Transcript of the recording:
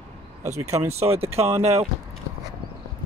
As we come inside the car now,